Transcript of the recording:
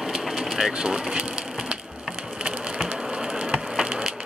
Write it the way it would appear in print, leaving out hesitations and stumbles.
Excellent.